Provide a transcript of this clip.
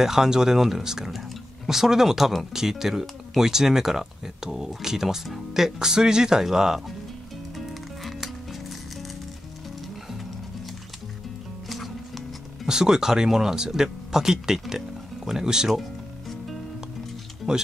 半錠で飲んでるんですけどね。それでも多分効いてる。もう1年目から、効いてますね。で、薬自体は、すごい軽いものなんですよ。で、パキっていって、これね、後ろ。